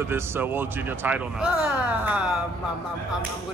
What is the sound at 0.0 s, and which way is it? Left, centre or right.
A man's voice, centre.